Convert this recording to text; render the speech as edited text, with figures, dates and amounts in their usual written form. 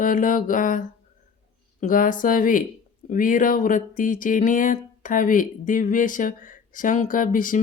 तलगासवे वीरव्रतीचेनि थावे. दिव्य शंख भीष्मे.